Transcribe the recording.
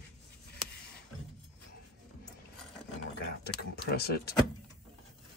And we're gonna have to compress it.